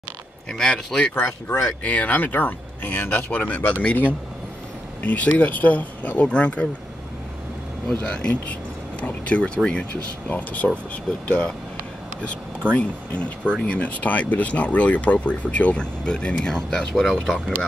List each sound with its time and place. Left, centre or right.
0.5 s speech: centre
1.8 s speech: left
5.0 s speech: left
8.0 s speech: centre
12.7 s speech: left